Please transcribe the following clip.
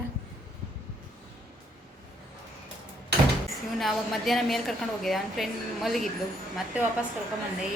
ಇವನು ಅವಾಗ ಮಧ್ಯಾಹ್ನ ಮೇಲೆ ಕರ್ಕೊಂಡು ಹೋಗಿದ್ದೆ, ಅವನ ಫ್ರೆಂಡ್ ಮಲಗಿದ್ಲು, ಮತ್ತೆ ವಾಪಸ್ ಕರ್ಕೊಂಬಂದೆ.